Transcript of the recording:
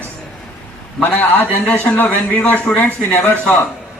మన ఆ జనరేషన్ లో when we were students, we never saw.